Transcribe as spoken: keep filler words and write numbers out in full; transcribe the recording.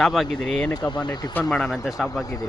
Stop ಹಾಕಿದ್ದೀರಿ. ಏನಕ್ಕಪ್ಪ ಅಂದರೆ ಟಿಫನ್ ಮಾಡೋಣ ಅಂತ ಸ್ಟಾಪ್ ಹಾಕಿದ್ದೀರಿ.